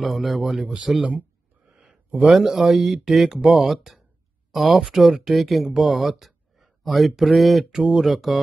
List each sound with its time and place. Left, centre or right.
0.0 s speech: centre
1.7 s a sound: centre
2.3 s speech: centre
3.6 s speech: centre
5.7 s a sound: centre
7.2 s speech: centre
7.7 s speech: centre